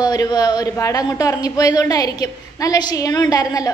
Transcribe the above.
ഒരുപാട് അങ്ങോട്ട് ഉറങ്ങിപ്പോയതുകൊണ്ടായിരിക്കും, നല്ല ക്ഷീണം ഉണ്ടായിരുന്നല്ലോ.